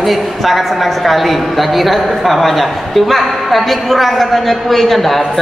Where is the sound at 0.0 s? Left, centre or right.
Centre.